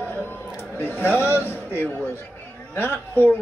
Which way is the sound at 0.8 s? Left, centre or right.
Left.